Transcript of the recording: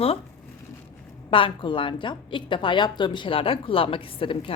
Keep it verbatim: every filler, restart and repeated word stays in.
Ben kullanacağım. İlk defa yaptığım bir şeylerden kullanmak istedim.